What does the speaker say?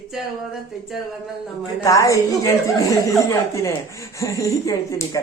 Picture ಹೋದ, picture ಹೋದ್ಮೇಲೆ ನಮ್ಮ ಅಣ್ಣ. ತಾಯಿ, ಈಗ ಹೇಳ್ತೀನಿ, ಈಗ ಹೇಳ್ತೀನಿ, ಈಗ ಹೇಳ್ತೀನಿ.